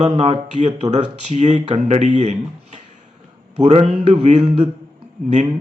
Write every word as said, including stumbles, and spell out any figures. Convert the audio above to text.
ஆக்கிய தொடர்ச்சியைக் கண்டடியேன் புரண்டு வீழ்ந்து நின்.